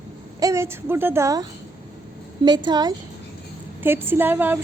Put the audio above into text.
Evet, burada da metal tepsiler var bu.